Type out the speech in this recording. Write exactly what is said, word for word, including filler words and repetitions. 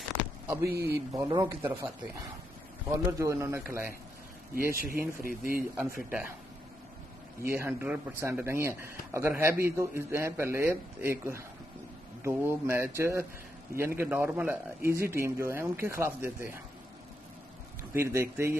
अभी बॉलरों की तरफ आते हैं। बॉलर जो इन्होंने खिलाए, ये शाहीन फरीदी अनफिट है, ये हंड्रेड परसेंट नहीं है। अगर है भी तो इसने पहले एक दो मैच यानी कि normal easy team जो है उनके खिलाफ देते हैं, फिर देखते ही।